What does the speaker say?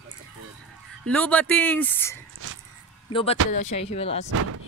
Luba things. Lubat na daw siya, he will ask me.